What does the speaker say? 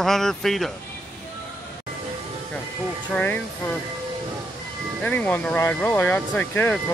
400 feet up. Got a cool train for anyone to ride, really. I'd say kids, but